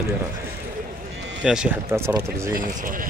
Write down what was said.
راه فيها شي حبات رطب زينين.